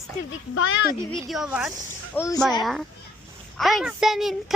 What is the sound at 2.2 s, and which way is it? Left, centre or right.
Speech, centre.